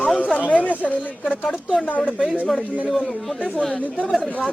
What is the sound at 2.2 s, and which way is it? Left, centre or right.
Speech, right.